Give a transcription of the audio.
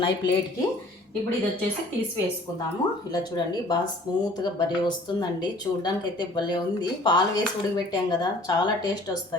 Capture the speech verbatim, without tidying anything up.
ప్లేట్కి. ఇప్పుడు ఇది వచ్చేసి తీసి వేసుకుందాము. ఇలా చూడండి, బాగా స్మూత్గా భలే వస్తుందండి. చూడడానికి అయితే భలే ఉంది. పాలు వేసి ఉడకబెట్టాం కదా, చాలా టేస్ట్ వస్తుంది.